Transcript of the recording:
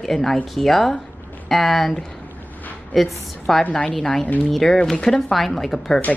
In IKEA, and it's $5.99 a meter, and we couldn't find like a perfect